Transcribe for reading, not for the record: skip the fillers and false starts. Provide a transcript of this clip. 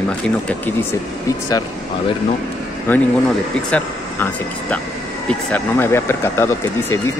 Imagino que aquí dice Pixar. A ver, no, no hay ninguno de Pixar. Ah, sí, aquí está Pixar. No me había percatado que dice Disney.